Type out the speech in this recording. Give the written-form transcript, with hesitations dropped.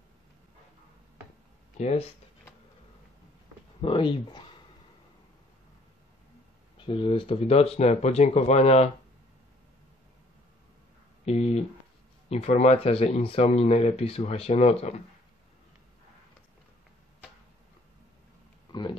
Jest. No i myślę, że jest to widoczne. Podziękowania i informacja, że Insomni najlepiej słucha się nocą.